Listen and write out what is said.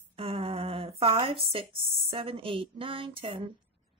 5, 6, 7, 8, 9, 10.